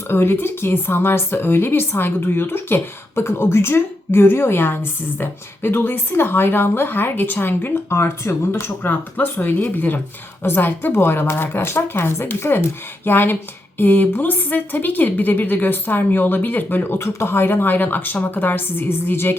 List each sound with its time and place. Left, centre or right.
0.1 s speech: left